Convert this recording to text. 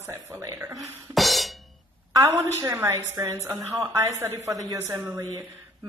Save for later. I want to share my experience on how I studied for the USMLE.